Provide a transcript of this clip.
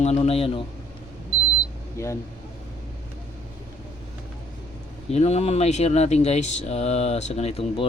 Ano na yan, oh. Yan. Yun lang naman may share natin, guys, sa ganitong board.